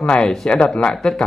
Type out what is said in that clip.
Này sẽ đặt lại tất cả.